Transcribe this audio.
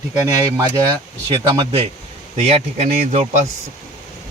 ठिकाणी आहे माझ्या शेतामध्ये. तर या ठिकाणी जवळपास.